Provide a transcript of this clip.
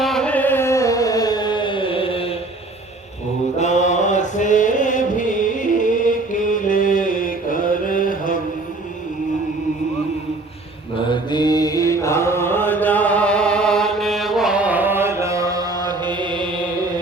है। खुदा से भीख लेकर हम मदीना जाने वाला है।